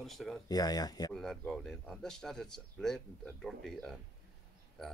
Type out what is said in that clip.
Honest to God. Yeah. Lad going in, unless that it's blatant and dirty and.